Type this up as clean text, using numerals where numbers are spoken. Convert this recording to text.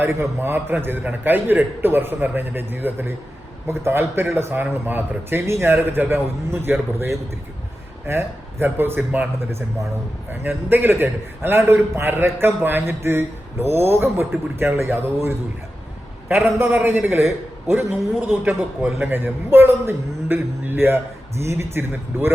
കാര്യങ്ങൾ മാത്രം ചെയ്തിട്ടാണ് കഴിഞ്ഞൊരു 8 വർഷം എന്ന് പറഞ്ഞു കഴിഞ്ഞാൽ ജീവിതത്തിൽ നമുക്ക് താല്പര്യമുള്ള സാധനങ്ങൾ മാത്രം. ശനി ഞായറൊക്കെ ചിലപ്പോൾ ഒന്നും ചെയ്യാതെ വെറുതെ കുത്തിരിക്കും. ചിലപ്പോൾ സിനിമ കാണുന്നുണ്ട്, സിനിമ കാണും, അങ്ങനെ എന്തെങ്കിലുമൊക്കെ ആയിട്ട്. അല്ലാണ്ട് ഒരു പരക്കം പാഞ്ഞിട്ട് ലോകം വെട്ടിപ്പിടിക്കാനുള്ള യാതൊരു ഇതുമില്ല. കാരണം എന്താണെന്ന് പറഞ്ഞു കഴിഞ്ഞിട്ടുണ്ടെങ്കിൽ ഒരു 100-150 കൊല്ലം കഴിഞ്ഞ് നമ്മളൊന്നും ഉണ്ട് ഇല്ല, ജീവിച്ചിരുന്നിട്ടുണ്ട്. ഒരു